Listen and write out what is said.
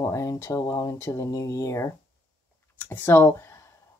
until well into the new year. So